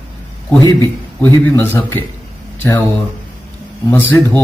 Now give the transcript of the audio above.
कोई भी मजहब के, चाहे वो मस्जिद हो।